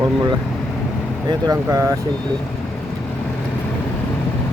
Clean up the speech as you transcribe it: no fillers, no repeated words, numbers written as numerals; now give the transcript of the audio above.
Formula. Ito lang ka simple.